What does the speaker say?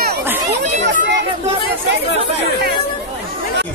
Um de vocês, dois, três.